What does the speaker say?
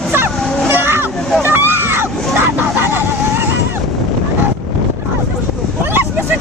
Non.